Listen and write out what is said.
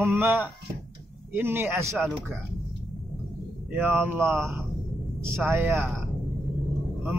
Allahumma inni as'aluka. Ya Allah, saya